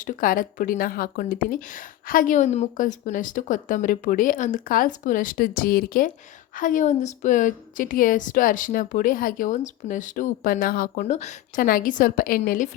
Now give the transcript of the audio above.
ಖಾರದ ಪುಡಿನ ಹಾಕ್ಕೊಂಡಿದ್ದೀನಿ. ಹಾಗೆ ಒಂದು 3/4 ಸ್ಪೂನಷ್ಟು ಕೊತ್ತಂಬರಿ ಪುಡಿ, ಒಂದು 1/4 ಸ್ಪೂನಷ್ಟು ಜೀರಿಗೆ, ಹಾಗೆ ಒಂದು ಚಿಟಿಕೆಯಷ್ಟು ಅರಿಶಿನ ಪುಡಿ, ಹಾಗೆ ಒಂದು ಸ್ಪೂನಷ್ಟು ಉಪ್ಪನ್ನು ಹಾಕ್ಕೊಂಡು ಚೆನ್ನಾಗಿ ಸ್ವಲ್ಪ ಎಣ್ಣೆಯಲ್ಲಿ.